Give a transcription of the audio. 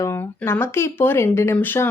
நமக்கு இப்போ 2 நிமிஷம்.